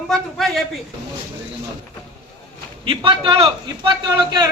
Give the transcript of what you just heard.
9 ರೂಪಾಯಿ ಎಪಿ. 27, 27ಕ್ಕೆ.